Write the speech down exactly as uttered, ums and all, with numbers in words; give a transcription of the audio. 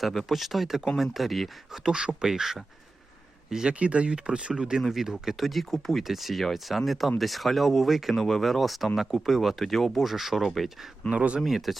Себе, почитайте коментарі, хто що пише, які дають про цю людину відгуки. Тоді купуйте ці яйця, а не там десь халяву викинули, ви раз там накупив, а тоді, о Боже, що робить. Ну розумієте,